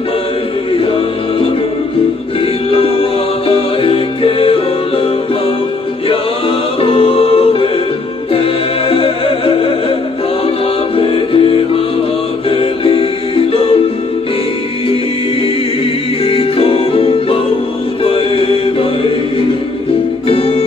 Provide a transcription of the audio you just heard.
Mai iaʻu, i loaʻa ai ke ola mau iā ʻoe. E hāʻawe, e hāʻawe lilo i kou mau waiwai.